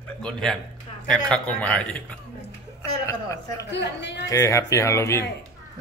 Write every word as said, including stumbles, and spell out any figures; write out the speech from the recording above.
คนแฮนแฮนคักก็มาอีก ใส่แล้วก็ถอดใส่แล้วก็ คืออันน้อยๆ โอเค Happy Halloween.